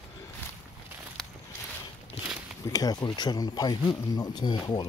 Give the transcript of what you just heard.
Just be careful to tread on the pavement and not, or the